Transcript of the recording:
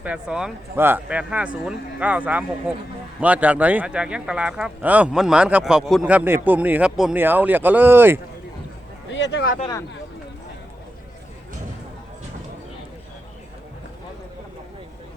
82 ว่า 850 9366 มาจากไหน มาจากยังตลาดครับ เอ้ามันหมานครับขอบคุณครับนี่ปุ่มนี่ครับปุ่มนี่เอาเรียกกันเลย เรียกจังหวะตัวนั้น